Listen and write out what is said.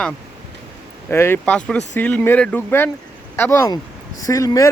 এই পাসপোর্টের সিল মেরে ঢুকবেন এবং সিল মেরে।